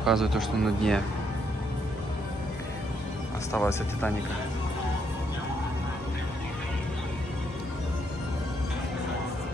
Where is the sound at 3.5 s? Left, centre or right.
Centre.